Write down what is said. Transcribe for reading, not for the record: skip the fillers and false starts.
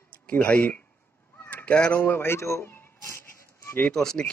कि भाई कह रहा हूँ मैं भाई, जो यही तो असली।